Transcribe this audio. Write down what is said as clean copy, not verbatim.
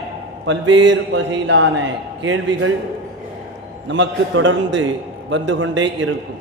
பல்வேறு வகையிலான கேள்விகள் நமக்கு தொடர்ந்து வந்து கொண்டே இருக்கும்.